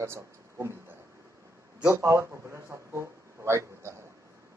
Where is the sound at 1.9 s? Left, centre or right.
Right.